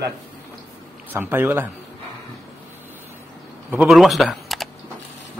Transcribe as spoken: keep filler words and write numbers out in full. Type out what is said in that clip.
Sampai juga lah. Berapa berumah sudah?